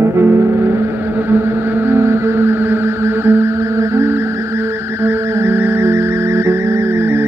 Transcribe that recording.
(no speech)